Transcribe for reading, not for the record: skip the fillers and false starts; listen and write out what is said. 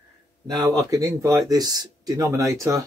Now I can invite this denominator.